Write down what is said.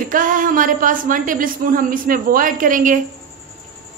सिरका है हमारे पास 1 टेबलस्पून, हम इसमें वो ऐड करेंगे।